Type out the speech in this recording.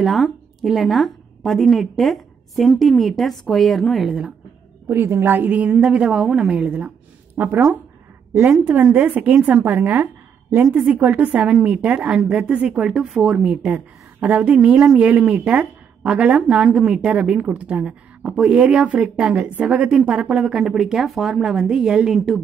எழுதலாம், இல்லைன்னா 18 சென்டிமீட்டர் ஸ்கொயர்னு எழுதலாம். புரியுதுங்களா? இது இந்த விதமாகவும் நம்ம எழுதலாம். அப்புறம் லென்த் வந்து செகண்ட் சம் பாருங்கள். Length is equal to 7 metre and breadth is equal to 4 metre. அதாவது நீளம் 7 மீட்டர், அகலம் 4 மீட்டர் அப்படின்னு கொடுத்துட்டாங்க. அப்போது area of rectangle, செவ்வகத்தின் பரப்பளவு கண்டுபிடிக்க ஃபார்முலா வந்து எல் இன்டூ.